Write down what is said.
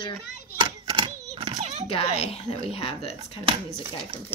Guy that we have that's kind of a music guy from